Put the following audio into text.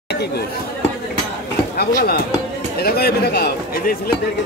একই গোস। খাবো গেলাম। এটা কয় এটা খাও। এই যে ছেলে।